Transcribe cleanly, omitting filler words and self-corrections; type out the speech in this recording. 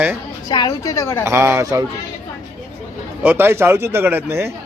शाळूचे दगड. हा, शाळूचे. ओ ताई, शाळूचे दगड आहेत ना हे?